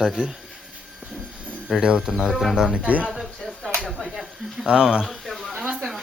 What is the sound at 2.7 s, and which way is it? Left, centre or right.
Speech, right.